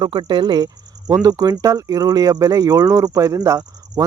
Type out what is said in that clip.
ಮಾರುಕಟ್ಟೆಯಲ್ಲಿ ಒಂದು ಕ್ವಿಂಟಾಲ್ ಈರುಳ್ಳಿಯ ಬೆಲೆ 700 ರೂಪಾಯಿದಿಂದ.